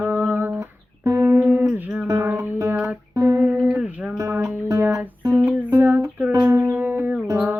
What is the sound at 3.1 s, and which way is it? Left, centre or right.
Guitar, right.